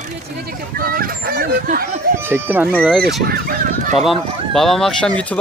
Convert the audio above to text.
Çektim anne, orayı da çektim. Babam akşam YouTube'a.